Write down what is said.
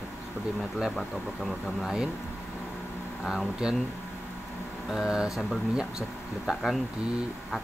seperti MATLAB atau program-program lain. Nah, kemudian sampel minyak bisa diletakkan di